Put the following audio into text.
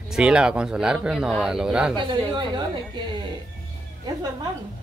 Sí, la va a consolar, pero no va a lograrlo. Lo que le digo yo de que es su hermano.